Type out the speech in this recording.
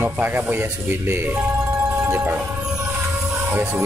No paga, voy a subirle. Ya pagó. Voy a subir.